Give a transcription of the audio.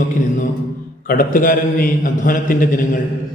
നോക്കി നിന്നു. കടത്തുകാരന് അധ്വാനത്തിന്റെ ദിനങ്ങൾ.